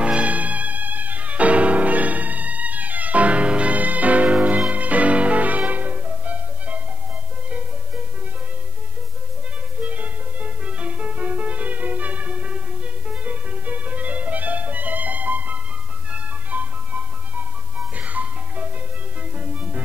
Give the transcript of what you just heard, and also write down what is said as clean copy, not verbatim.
(no speech)